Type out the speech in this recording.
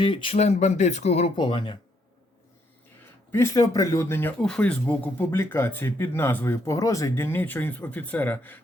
Член бандитського угруповання. Після оприлюднення у Фейсбуку публікації під назвою «Погрози дільничого офіцера.